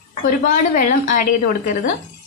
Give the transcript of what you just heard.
ഒരുപാട് വെള്ളം ആഡ് ചെയ്ത് കൊടുക്കരുത്.